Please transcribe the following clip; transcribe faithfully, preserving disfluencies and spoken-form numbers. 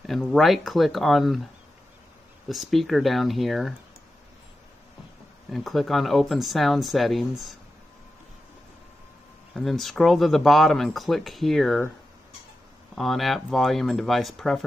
And right click on the speaker down here and click on Open Sound Settings, and then scroll to the bottom and click here on App Volume and Device Preferences.